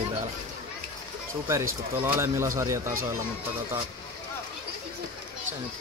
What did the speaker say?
Täällä superiskut tuolla alemmilla sarjatasoilla, mutta se nyt.